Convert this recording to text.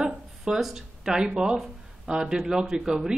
First type of deadlock recovery.